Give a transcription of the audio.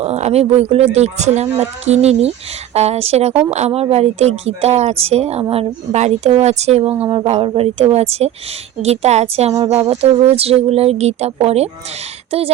আমি বইগুলো দেখছিলাম, বাট কিনিনি। সেরকম আমার বাড়িতে গীতা আছে, আমার বাড়িতেও আছে এবং আমার বাবার বাড়িতেও আছে, গীতা আছে। আমার বাবা তো রোজ রেগুলার গীতা পড়ে। তো।